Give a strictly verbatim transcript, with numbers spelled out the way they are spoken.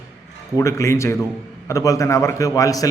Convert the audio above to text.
കൂട് ക്ലീൻ ചെയ്തു. അതുപോലെ തന്നെ അവർക്ക് വാത്സല്യ.